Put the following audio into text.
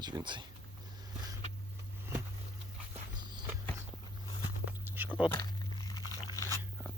Więcej. Szkoda. A